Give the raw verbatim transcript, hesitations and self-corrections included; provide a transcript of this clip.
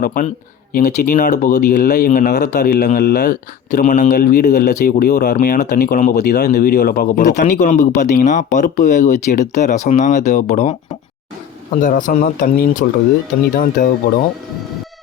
குமரப்பன். எங்கள் செட்டிநாடு பகுதிகளில், எங்கள் நகரத்தார் இல்லங்களில், திருமணங்கள், வீடுகளில் செய்யக்கூடிய ஒரு அருமையான தண்ணி குழம்பை பற்றி தான் இந்த வீடியோவில் பார்க்க போகிறோம். தண்ணி குழம்புக்கு பார்த்தீங்கன்னா பருப்பு வேக வச்சு எடுத்த ரசம் தாங்க தேவைப்படும். அந்த ரசம் தான் தண்ணின்னு சொல்கிறது. தண்ணி தான் தேவைப்படும்.